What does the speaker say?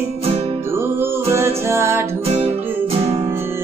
तू वजह ढूंढ ले।